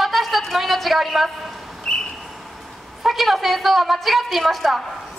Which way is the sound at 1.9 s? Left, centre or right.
Centre.